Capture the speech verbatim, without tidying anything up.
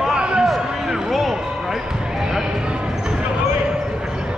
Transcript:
You screen and roll, right? Right?